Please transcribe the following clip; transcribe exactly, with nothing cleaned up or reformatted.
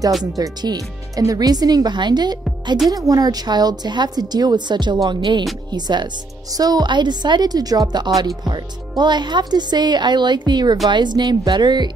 thousand thirteen. And the reasoning behind it? I didn't want our child to have to deal with such a long name, he says. So I decided to drop the Audie part. While I have to say I like the revised name better,